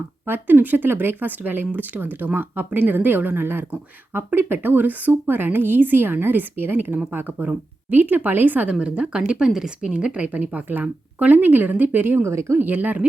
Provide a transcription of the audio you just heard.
10 நிமிஷத்தில் பிரேக்ஃபாஸ்ட் வேலையை முடிச்சுட்டு வந்துட்டோமா அப்படின்னு இருந்து எவ்வளோ நல்லாயிருக்கும். அப்படிப்பட்ட ஒரு சூப்பரான ஈஸியான ரெசிபியை தான் இன்றைக்கி நம்ம பார்க்க போகிறோம். வீட்டில் பழைய சாதம் இருந்தால் கண்டிப்பாக இந்த ரெசிபி நீங்கள் ட்ரை பண்ணி பார்க்கலாம். குழந்தைங்களிருந்து பெரியவங்க வரைக்கும் எல்லாருமே.